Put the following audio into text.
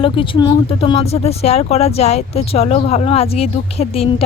কিছু মুহূর্ত তোমাদের সাথে শেয়ার করা যায়। তো চলো ভাবলাম আজকে দুঃখের দিনটা।